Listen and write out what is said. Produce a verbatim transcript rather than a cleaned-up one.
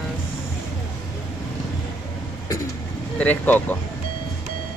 Tres cocos.